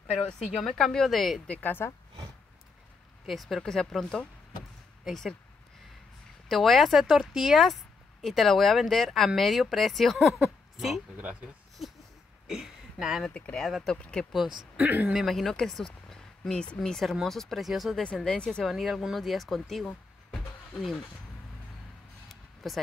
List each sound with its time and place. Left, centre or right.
0.2 s speech: centre
1.5 s speech: left
3.3 s speech: centre
6.5 s speech: centre
11.8 s a sound: centre
13.2 s speech: centre
14.8 s speech: right
15.1 s speech: centre
18.0 s speech: centre
18.7 s speech: centre
19.9 s vehicle: centre
22.3 s a sound: centre